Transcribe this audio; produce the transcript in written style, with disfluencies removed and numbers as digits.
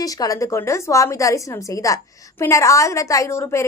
கலந்து கொண்டு சுவாமி தரிசனம் செய்தார். பின்னர் 1500 பேர்.